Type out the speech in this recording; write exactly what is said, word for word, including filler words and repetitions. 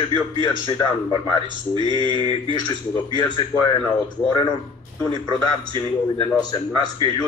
Bio pijačni dan u Marmarisu i išli smo do pijace koja je na otvorenom, tu ni prodavci ni ovi ne nose maske, ljudi.